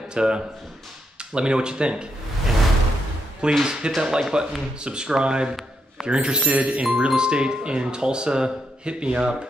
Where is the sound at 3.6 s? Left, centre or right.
Right.